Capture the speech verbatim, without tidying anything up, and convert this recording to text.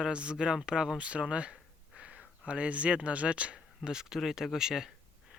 Teraz zgram prawą stronę, ale jest jedna rzecz, bez której tego się